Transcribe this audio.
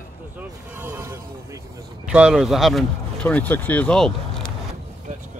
Trailer is 126 years old.